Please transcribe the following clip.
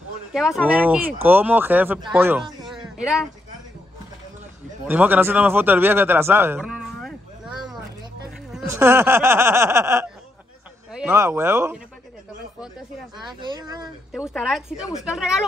¿Qué vas a ver aquí? ¿Cómo, jefe pollo? Mira. Ni modo que no se tome foto del viejo, ya te la sabes. No, Oye, no, a huevo. Tiene para que te tomes fotos, mira. Ah, sí, no. ¿Te gustará? ¿Sí te gustó el regalo?